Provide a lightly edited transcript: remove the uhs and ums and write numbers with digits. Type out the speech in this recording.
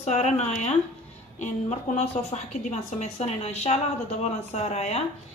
Saaranayaa markuu noo soo faxo kadib aan sameysanaynaa, insha Allah. Hadda daboolaan saarayaa.